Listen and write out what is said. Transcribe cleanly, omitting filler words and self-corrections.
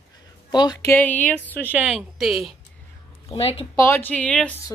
Por que isso, gente? Como é que pode isso?